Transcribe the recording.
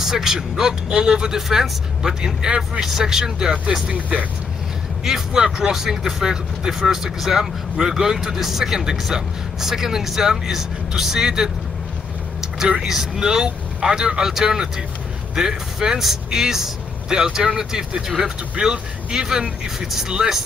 Section, not all over the fence, but in every section they are testing that. If we are crossing the first exam, we are going to the second exam. Second exam is to see that there is no other alternative. The fence is the alternative that you have to build, even if it's less.